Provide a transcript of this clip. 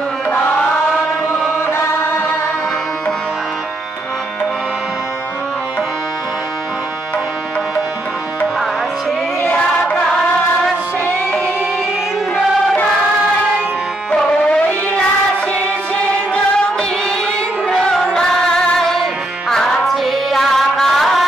আছে আকাশে ইন্দ্র নাই, কৈলাসে সে যোগীন্দ্র নাই, আছে।